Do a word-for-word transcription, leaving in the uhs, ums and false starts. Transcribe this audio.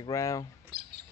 Ground.